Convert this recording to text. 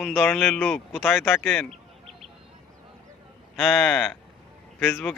কোন ধরনের লোক, কোথায় থাকেন? হ্যাঁ, ফেসবুক।